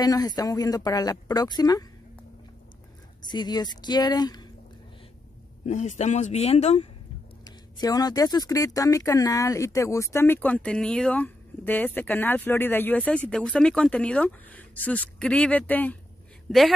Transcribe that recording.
Nos estamos viendo para la próxima. Si Dios quiere, nos estamos viendo. Si aún no te has suscrito a mi canal y te gusta mi contenido de este canal Florida USA, si te gusta mi contenido, suscríbete. Deja